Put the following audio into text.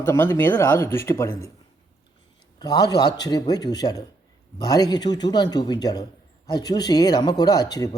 కొంతమంది మీద రాజు దృష్టి పడింది. రాజు ఆశ్చర్యపోయి చూశాడు. భార్యకి చూడు అని చూపించాడు. అది చూసి రమ కూడా ఆశ్చర్యపోయింది.